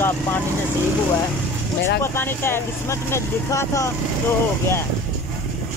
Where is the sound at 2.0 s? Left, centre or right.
Centre.